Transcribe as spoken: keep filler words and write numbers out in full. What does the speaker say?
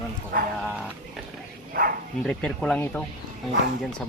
Ko kaya repair ko lang ito hanggang dyan sa.